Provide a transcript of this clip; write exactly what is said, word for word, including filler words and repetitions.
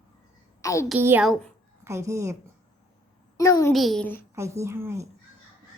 ไอเดียว ใครเทพ น้องดีน ใครขี้ให้